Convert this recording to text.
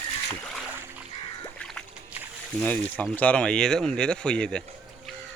ఈ సంసారం అయ్యేదే, ఉండేదే, పోయేదే.